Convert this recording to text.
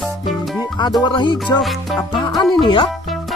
Ini ada warna hijau. Apaan ini ya?